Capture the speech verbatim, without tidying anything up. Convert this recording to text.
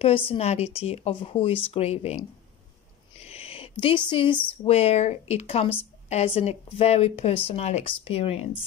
personality of who is grieving. This is where it comes as a very personal experience.